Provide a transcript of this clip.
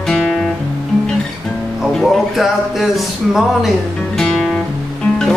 I walked out this morning.